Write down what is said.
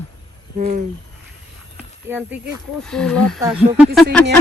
এখান থেকে কচু লতা সবকিছুই নিয়ে।